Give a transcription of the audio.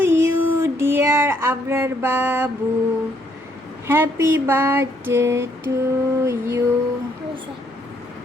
You dear Abrar Babu, happy birthday to you.